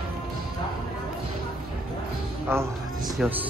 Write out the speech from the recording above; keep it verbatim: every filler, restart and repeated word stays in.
Oh, this feels